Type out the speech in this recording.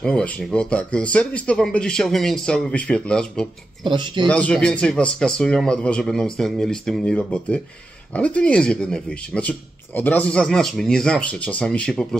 No właśnie, bo tak, serwis to wam będzie chciał wymienić cały wyświetlacz, bo prościej raz, że więcej was skasują, a dwa, że będą mieli z tym mniej roboty. Ale to nie jest jedyne wyjście. Znaczy, od razu zaznaczmy, nie zawsze, czasami się po prostu